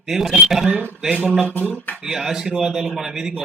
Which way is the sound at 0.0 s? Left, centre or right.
Centre.